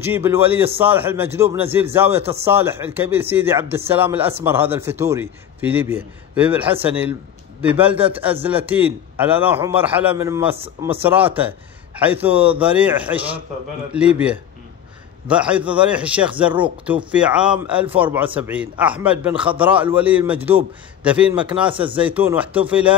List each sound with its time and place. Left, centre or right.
0.0 s a man's voice: centre
19.3 s speech: centre
19.6 s a man's voice: centre
21.6 s speech: centre
21.9 s a man's voice: centre